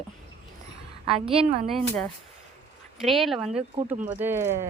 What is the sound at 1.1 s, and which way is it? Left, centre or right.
Speech, centre.